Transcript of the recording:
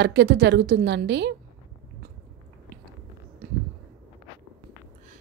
Work అయితే జరుగుతుందండి.